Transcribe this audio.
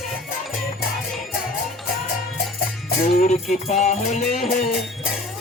গৌর কৃপা হলে।